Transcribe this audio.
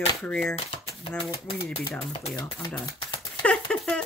Career. And then we need to be done with Leo. I'm done.